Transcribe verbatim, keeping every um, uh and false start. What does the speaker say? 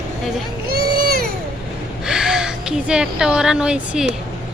এই যে কি যে একটা ওরান হয়েছি।